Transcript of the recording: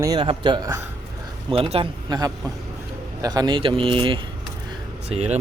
นี้นะครับจะ เหมือนกันนะครับ แต่คันนี้จะมี สีเริ่ม